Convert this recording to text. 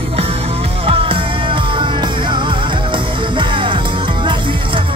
Ne tiltsatok.